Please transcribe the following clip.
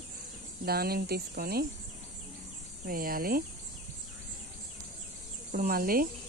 దానిని తీసుకొని వేయాలి. ఇప్పుడు మళ్ళీ